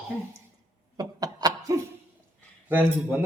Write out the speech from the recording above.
Friends, இப்போ வந்து.